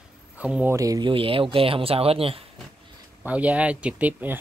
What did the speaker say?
Không mua thì vui vẻ, ok, không sao hết nha. Báo giá trực tiếp nha.